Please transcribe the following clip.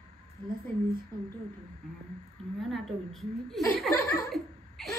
Last time nilishika mtoto. Nimeona hata ujui.